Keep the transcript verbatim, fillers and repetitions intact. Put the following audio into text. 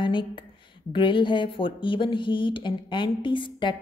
Grill है for even heat and anti.